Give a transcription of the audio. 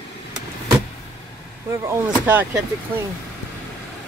Whoever owned this car kept it clean.